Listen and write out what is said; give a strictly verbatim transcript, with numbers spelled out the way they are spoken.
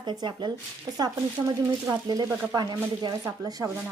टाकायचं आहे आपल्याला. तसं आपण याच्यामध्ये मीठ घातलेलं आहे बघा पाण्यामध्ये ज्यावेळेस आपला साबुदाणा.